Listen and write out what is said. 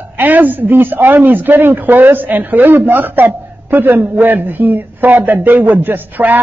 As these armies getting close, and Huyay ibn Akhtab put them where he thought that they would just trap.